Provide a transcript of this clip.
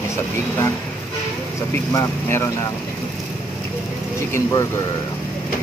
Sa Big Mac. Sa Big Mac, meron ng chicken burger.